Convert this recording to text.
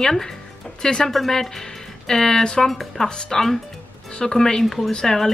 Till exempel med svamppastan så kommer jag improvisera.